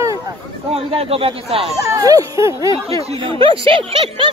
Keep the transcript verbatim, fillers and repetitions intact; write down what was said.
Come on, we gotta go back inside.